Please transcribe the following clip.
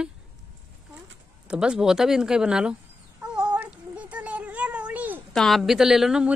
तो बस बहुत है, अभी इनका ही बना लो। और भी तो लेनी है मूली। तो आप भी तो ले लो ना मूली।